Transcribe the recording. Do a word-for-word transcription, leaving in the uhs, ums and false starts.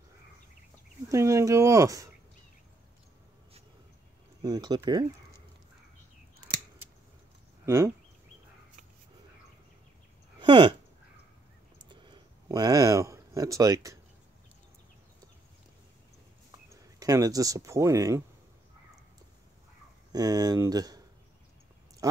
That thing didn't go off. The clip here? No? Huh. Wow. That's like kind of disappointing. And